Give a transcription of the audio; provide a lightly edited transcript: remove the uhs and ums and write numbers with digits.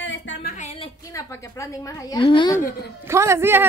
De estar más allá en la esquina para que aplanen más allá. ¿Cómo le decías?